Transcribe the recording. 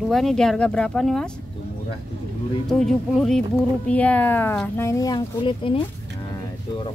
Dua nih di harga berapa nih Mas? Itu murah, 70.000. 70.000 rupiah. Nah, ini yang kulit ini. Nah, itu rok.